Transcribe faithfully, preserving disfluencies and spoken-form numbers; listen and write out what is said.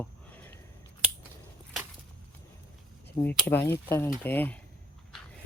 지금 이렇게 많이 있다는데.